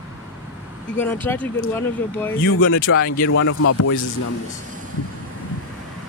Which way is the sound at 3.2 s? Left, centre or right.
Left.